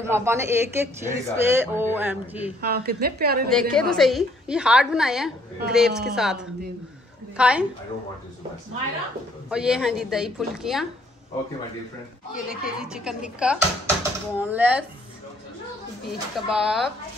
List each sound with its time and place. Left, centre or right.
0.0 s speech: centre
2.6 s a woman's voice: right
3.4 s speech: centre
9.5 s speech: centre
12.4 s speech: centre
16.3 s speech: centre